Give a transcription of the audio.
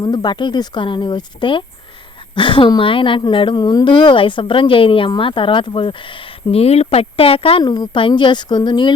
ముందు బట్టలు తీసుకోనని వస్తే మా ఆయన అంటున్నాడు, ముందు అవి శుభ్రం చేయని అమ్మ, తర్వాత నీళ్ళు పట్టాక నువ్వు పని చేసుకుందు, నీళ్ళు.